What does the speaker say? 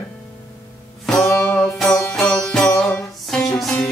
Fa, fa, fa, fa, si çek si.